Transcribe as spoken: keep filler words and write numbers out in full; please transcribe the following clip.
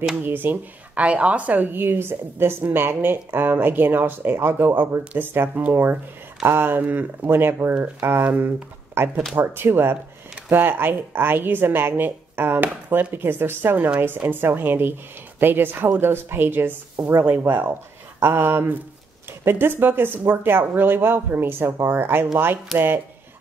Been using. I also use this magnet. Um, again, I'll, I'll go over this stuff more um, whenever um, I put part two up. But I, I use a magnet um, clip because they're so nice and so handy. They just hold those pages really well. Um, but this book has worked out really well for me so far. I like that.